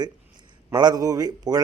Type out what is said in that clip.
மலர் தூவி புகழ்.